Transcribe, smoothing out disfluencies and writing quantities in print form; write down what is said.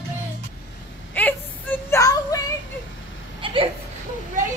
It's snowing and it's crazy.